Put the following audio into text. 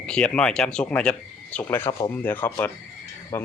เขียดน้อยจานสุกน่าจะสุกเลยครับผม เดี๋ยวเขาเปิด